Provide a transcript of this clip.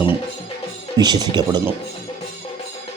വിശ്വസിക്കപ്പെടുന്നു.